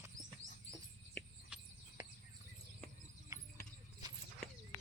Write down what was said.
(no speech)